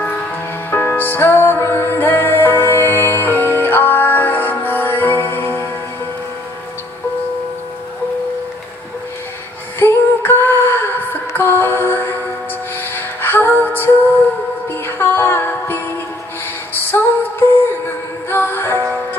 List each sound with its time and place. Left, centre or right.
0.7 s music: left
9.8 s a sound: left
11.3 s music: left
16.7 s female singing: left
18.3 s music: left